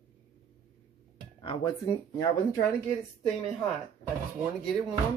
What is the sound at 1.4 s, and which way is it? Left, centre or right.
Speech, centre.